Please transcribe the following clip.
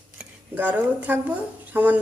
গাঢ় থাকবো, সামান্য।